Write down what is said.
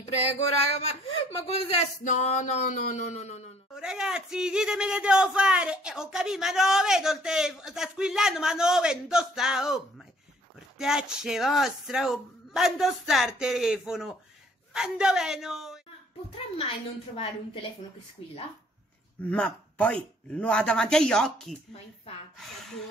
Prego, raga, ma cos'è? No, no, no, no, no, no, no. Ragazzi, ditemi che devo fare. Ho capito, ma non lo vedo il telefono. Sta squillando, ma non lo vedo. Dove sta? Oh, ma portacce vostra, oh, ma dove sta il telefono? Ma dov'è noi? Ma potrà mai non trovare un telefono che squilla? Ma poi lo ha davanti agli occhi. Ma infatti, boh.